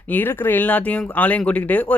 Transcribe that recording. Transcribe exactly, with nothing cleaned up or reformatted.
நீ இருக்கிற எல்லாத்தையும் ஆளையும் கூட்டிக்கிட்டு.